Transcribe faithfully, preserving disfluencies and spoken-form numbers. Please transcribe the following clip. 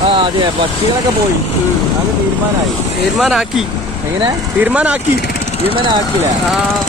ആ അതെ, പക്ഷികളൊക്കെ പോയി. അത് തീരുമാനമായി. തീരുമാനാക്കി. എങ്ങനെ? തീരുമാനാക്കി. തീരുമാനമാക്കിയില്ല. ആ.